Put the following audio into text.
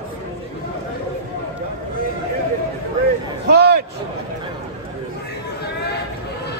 Punch!